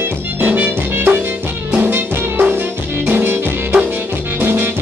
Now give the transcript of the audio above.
(no speech)